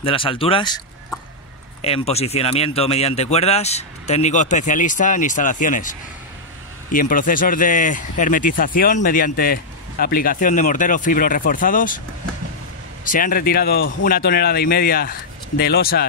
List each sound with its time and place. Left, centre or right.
0.0 s speech: centre
1.8 s speech: centre
13.0 s speech: left